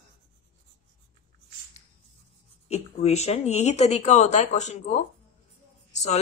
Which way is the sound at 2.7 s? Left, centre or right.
Left.